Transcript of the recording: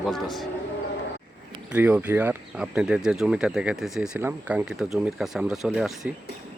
বলতেছি। প্রিয় ভিউয়ার, আপনাদের যে জমিটা দেখাতে চেয়েছিলাম, কাঙ্ক্ষিত জমির কাছে আমরা চলে আসছি।